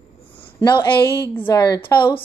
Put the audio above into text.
No eggs or toast.